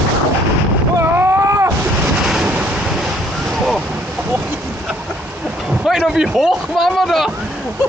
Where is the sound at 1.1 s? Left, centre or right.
Right.